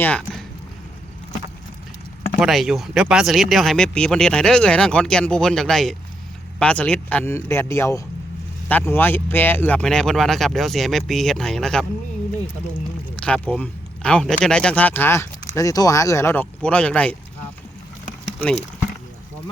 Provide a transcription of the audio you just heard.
เนี่ย พอได้อยู่เดี๋ยวปลาสลิดเดี๋ยวให้แม่ปีเพิ่นเฮ็ดให้เด้อเอ้ยทางขอนแก่นผู้เพิ่นอยากได้ ปลาสลิดอันแดดเดียว ตัดหัวแพเอือบให้แน่เพิ่นว่านะครับเดี๋ยวสิให้แม่ปีเฮ็ดให้นะครับ มันมีอยู่ในกระดงนึง ครับผมเอาเดี๋ยวจังไดจังทักหาเดี๋ยวสิโทรหาเอื้อยเราดอกผู้เราอยากได้ ครับ นี่ พอ